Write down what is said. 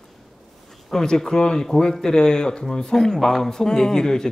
그럼 이제 그런 고객들의 어떻게 보면 속마음, 속 얘기를 이제.